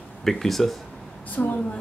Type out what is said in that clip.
Big pieces? Small one.